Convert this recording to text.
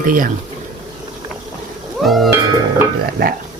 หรือยัง โอ้ เดือดแล้ว